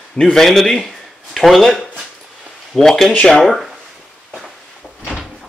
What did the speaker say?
New vanity, toilet, walk-in shower.